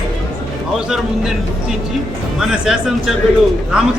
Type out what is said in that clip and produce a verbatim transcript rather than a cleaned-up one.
అవసరం ఉందని గుర్తించి మన శాసనసభ్యులు రామ.